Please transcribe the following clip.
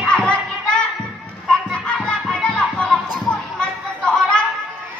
Akhlak kita, karena akhlak adalah tolak ukur iman seseorang.